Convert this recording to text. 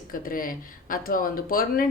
ಸಿಕ್ಕಿದ್ರೆ ಅಥವಾ ಒಂದು ಪರ್ಮನೆಂಟ್.